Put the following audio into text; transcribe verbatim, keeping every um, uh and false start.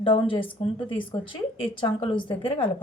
Down చేసుకుంటూ తీసుకొచ్చి ఈ చంక లూజ్ దగ్గర కలపాలి.